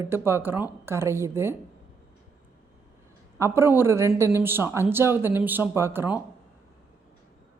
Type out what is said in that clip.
விட்டு பார்க்குறோம், கரையுது. அப்புறம் ஒரு 2 நிமிஷம், 5வது நிமிஷம் பார்க்குறோம்.